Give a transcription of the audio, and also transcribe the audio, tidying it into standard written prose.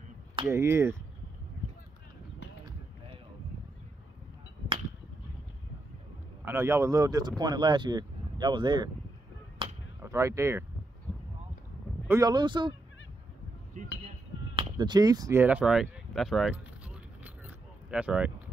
Yeah, he is. I know y'all was a little disappointed last year. Y'all was there. I was right there. Who y'all lose to? The Chiefs? Yeah, that's right. That's right. That's right.